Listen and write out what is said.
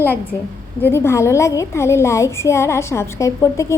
লাগছে? যদি ভালো লাগে তাহলে লাইক, শেয়ার আর সাবস্ক্রাইব করতে।